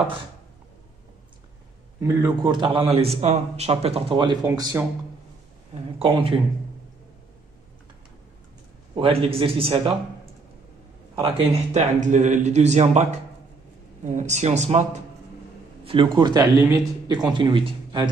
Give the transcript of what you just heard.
من le cours تاع l'analyse 1 chapitre 3 les fonctions continues. وهاد l'exercice هذا راه كاين حتى عند les deuxième bac sciences maths في le cours تاع limites et continuité. هاد.